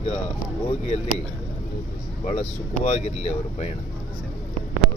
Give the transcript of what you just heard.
ಈಗ ಹೋಗಿ ಅಲ್ಲಿ ಭಾಳ ಸುಖವಾಗಿರಲಿ ಅವರ ಪಯಣ.